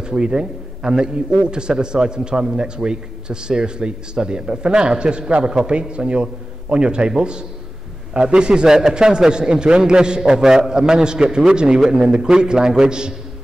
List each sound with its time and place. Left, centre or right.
0.0 s speech: right
8.6 s speech: centre